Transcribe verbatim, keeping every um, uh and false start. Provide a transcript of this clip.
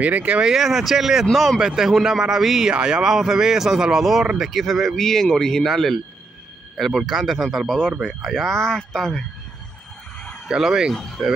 Miren qué belleza, cheles. No, hombre, esta es una maravilla. Allá abajo se ve San Salvador. De aquí se ve bien original el, el volcán de San Salvador, ve. Allá está, ve. Ya lo ven. Se ve.